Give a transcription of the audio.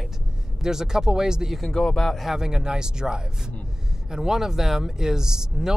There's a couple ways that you can go about having a nice drive. And one of them is